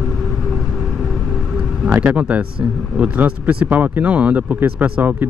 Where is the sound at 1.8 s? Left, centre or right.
Centre.